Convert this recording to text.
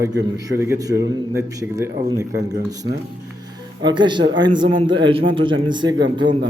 Gömün. Şöyle getiriyorum, net bir şekilde alın ekran görüntüsünü. Arkadaşlar, aynı zamanda Ercüment Hocam Instagram kanalından